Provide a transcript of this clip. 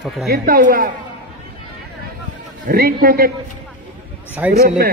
पकड़ा है। गिरता हुआ रिंकू के साइड से।